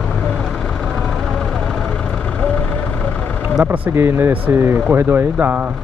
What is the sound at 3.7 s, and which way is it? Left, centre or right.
Speech, right.